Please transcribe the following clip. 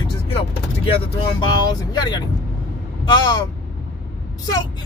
Just, you know, together throwing balls and yada, yada. So